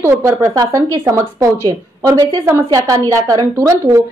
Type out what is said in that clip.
तौर पर प्रशासन के समक्ष पहुंचे और वैसे समस्या का निराकरण तुरंत हो।